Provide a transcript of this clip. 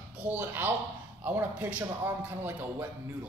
Pull it out. I want to picture my arm kind of like a wet noodle.